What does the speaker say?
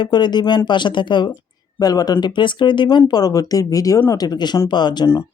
করে দিবেন, পাশে থাকা বেল বাটনটি প্রেস করে দিবেন পরবর্তী ভিডিও নোটিফিকেশন পাওয়ার জন্য।